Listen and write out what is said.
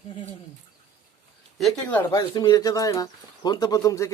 एक एक झाड पाहिजे तुम्ही याच्यात आहे ना, कोणतं पण तुमचं.